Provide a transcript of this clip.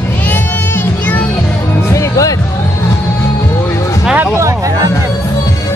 It's really good. I have one. I have.